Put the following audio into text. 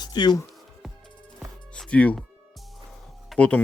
Стіл. Стіл. Потім.